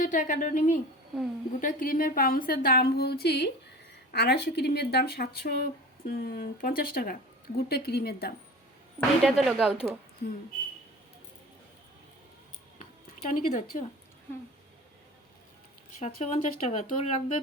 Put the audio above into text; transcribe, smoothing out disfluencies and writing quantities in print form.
টাকাটা নিমি। গোটা ক্রিমের পাউন্সের দাম হচ্ছে 250 ক্রিমের দাম 750 টাকা গোটে ক্রিমের দাম। ଦୁଇଟା ତ ଲଗାଉଥିବ। হুম, টানিকি ধরছ? 750 টাকা তোর লাগবে।